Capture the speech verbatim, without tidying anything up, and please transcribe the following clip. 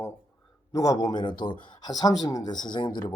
누가 보면은 또 한 삼십 년 된 선생님들이.